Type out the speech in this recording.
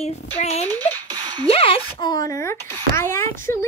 Friend? Yes, Honor. I actually.